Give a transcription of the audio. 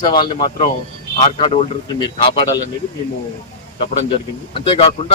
వాళ్ళని మాత్రం are card holders ని మీరు కాపాడాలనేది మేము చెప్పడం జరిగింది. అంతేకాకుండా.